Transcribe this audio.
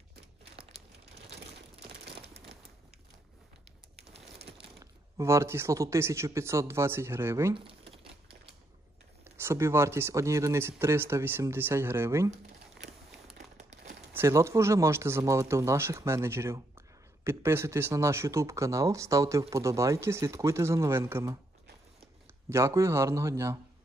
Вартість лоту 1520 гривень. Собівартість однієї одиниці 380 гривень. Цей лот ви вже можете замовити у наших менеджерів. Підписуйтесь на наш YouTube канал, ставте вподобайки, слідкуйте за новинками. Дякую, гарного дня!